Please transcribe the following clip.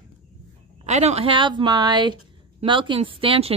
I don't have my milking stanchion.